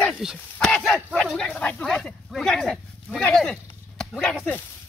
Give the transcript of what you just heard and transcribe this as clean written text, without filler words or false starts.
ঢুকে গেছে ভাই, ঢুকে গেছে, ঢুকে গেছে, ঢুকে গেছে, ঢুকে গেছে।